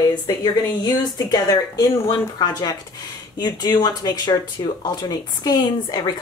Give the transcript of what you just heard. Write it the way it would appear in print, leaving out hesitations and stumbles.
That you're going to use together in one project. You do want to make sure to alternate skeins every